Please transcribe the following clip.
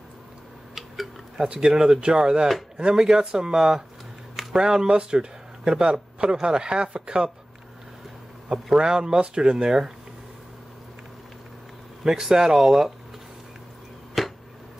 Have to get another jar of that. And then we got some brown mustard. I'm going to put about a half a cup of brown mustard in there. Mix that all up.